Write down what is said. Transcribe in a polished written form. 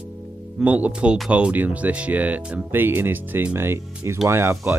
Multiple podiums this year and beating his teammate is why I've got